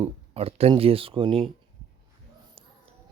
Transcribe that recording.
అర్థం చేసుకొని.